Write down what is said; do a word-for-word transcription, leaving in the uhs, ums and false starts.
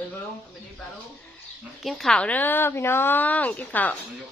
กินข้าวเด้อพี่น้องกินข้าว